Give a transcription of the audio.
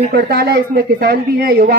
हड़ताल है, इसमें किसान भी है, युवा।